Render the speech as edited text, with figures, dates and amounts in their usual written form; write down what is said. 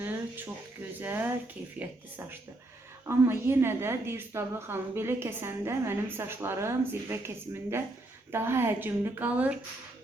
Çox gözəl, keyfiyyətli saçdır. Amma yenə də deyir Südabə xanım, belə kəsəndə mənim saçlarım zirvə kəsimində daha həcmli qalır.